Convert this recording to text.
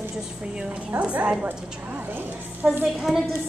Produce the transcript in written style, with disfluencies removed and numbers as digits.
Just for you. I can't decide what to try. Because they kind of just.